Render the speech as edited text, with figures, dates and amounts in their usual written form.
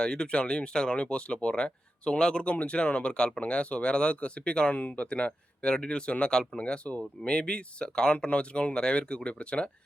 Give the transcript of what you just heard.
YouTube சேனல்லையும் இன்ஸ்டாகிராம்லையும் போஸ்ட்டில் போடுறேன். ஸோ உங்களால் கொடுக்க முடிஞ்சுன்னா என்னோட நம்பருக்கு கால் பண்ணுங்கள். ஸோ வேறு ஏதாவது சிப்பி காளான் பற்றின வேறு டீட்டெயில்ஸ் வேணும்னா கால் பண்ணுங்கள். ஸோ மேபி காளான் பண்ண வச்சிருக்கவங்களுக்கு நிறையவே இருக்கக்கூடிய பிரச்சனை.